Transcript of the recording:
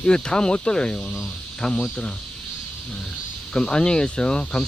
이거 다 못 들어요, 오늘. 다 못 들어. 그럼 안녕히 계세요. 감사합니다.